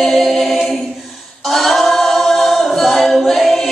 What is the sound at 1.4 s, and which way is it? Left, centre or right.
A capella, centre.